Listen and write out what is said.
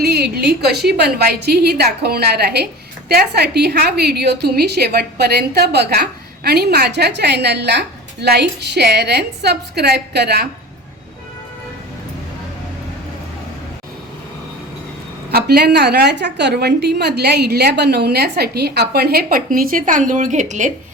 इडली कशी बनवायची ही दाखवणार आहे. त्यासाठी हा व्हिडिओ तुम्ही शेवटपर्यंत बघा आणि माझ्या चॅनलला like, share and subscribe करा. आपल्या नारळाच्या करवंटीमधल्या इडल्या बनवण्यासाठी आपण हे पटणीचे तांदूळ घेतलेत.